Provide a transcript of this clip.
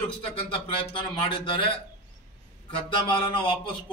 ತಿರುಗಿಸ್ತಕ್ಕಂಥ ಪ್ರಯತ್ನ ಮಾಡಿದ್ದಾರೆ. ಕದ್ದ ಮಾಲನ್ನ ವಾಪಸ್.